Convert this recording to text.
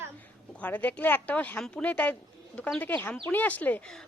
ঘরে দেখলে একটাও শ্যাম্পু নেই, তাই দোকান থেকে শ্যাম্পু নিয়ে আসলে।